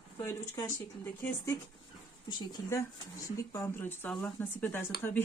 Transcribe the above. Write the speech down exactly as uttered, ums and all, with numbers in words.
Böyle üçgen şeklinde kestik. Bu şekilde. Şimdi bandıracağız. Allah nasip ederse tabii.